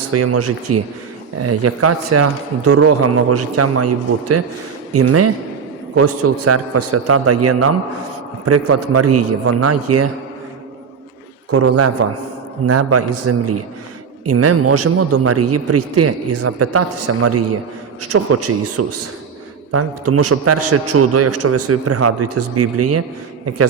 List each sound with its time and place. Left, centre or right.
0.1 s a man's voice: right
4.9 s a man's voice: right
12.6 s a man's voice: right